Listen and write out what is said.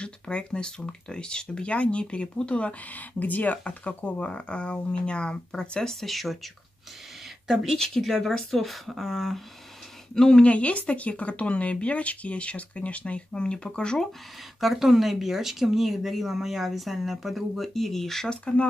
В проектной сумке, то есть чтобы я не перепутала, где от какого у меня процесса счетчик. Таблички для образцов. Ну, у меня есть такие картонные бирочки, я сейчас, конечно, их вам не покажу. Картонные бирочки, мне их дарила моя вязальная подруга Ириша с канала.